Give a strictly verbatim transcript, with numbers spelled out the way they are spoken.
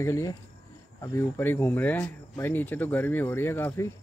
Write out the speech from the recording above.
के लिए। अभी ऊपर ही घूम रहे हैं भाई, नीचे तो गर्मी हो रही है काफ़ी।